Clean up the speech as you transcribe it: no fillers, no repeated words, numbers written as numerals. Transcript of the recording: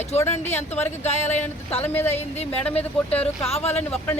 చూడండి ఎంతవరకు గాయాలైన, తల మీద అయింది, మెడ మీద కొట్టారు. కావాలని ఒక్కడిని.